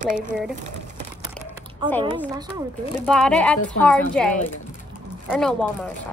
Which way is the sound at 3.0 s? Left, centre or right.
Centre.